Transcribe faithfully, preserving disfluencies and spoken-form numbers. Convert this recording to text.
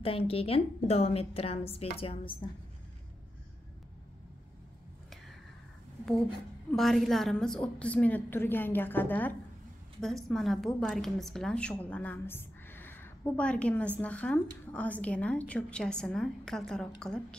Keyin davom ettiramiz videomizni. Bu barglarimiz o'ttiz minut turganga qadar biz mana bu bargimiz bilan shug'ullanamiz. Bu bargimizni ham ozgina cho'pchasini kaltaroq qilib.